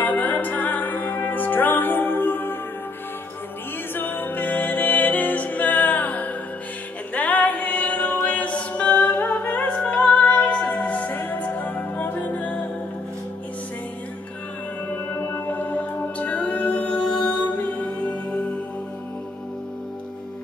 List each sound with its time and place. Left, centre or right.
0.0 s music: left
3.9 s music: left
15.1 s music: left